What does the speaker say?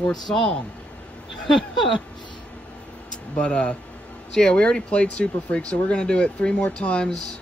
Fourth song. But so yeah, we already played Superfreak, so we're gonna do it 3 more times.